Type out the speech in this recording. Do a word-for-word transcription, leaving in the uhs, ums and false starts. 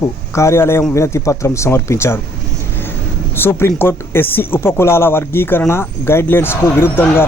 కార్యాలయం వినతి పత్రం సమర్పించారు. Supreme court SC ఉపకులాల వర్గీకరణ గైడ్లైన్స్కు విరుద్ధంగా.